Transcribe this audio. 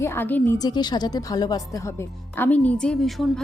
আগে নিজেকে সাজাতে ভালোবাসতে হবে। আমি নিজে ভীষণ।